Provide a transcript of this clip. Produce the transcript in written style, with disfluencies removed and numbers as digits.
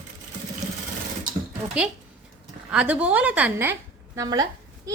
okay, അതുപോലെ തന്നെ നമ്മൾ ഈ